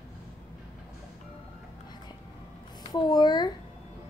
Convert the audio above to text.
Okay. 4.